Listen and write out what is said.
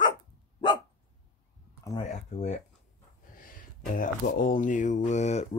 I'm right happy with it. I've got all new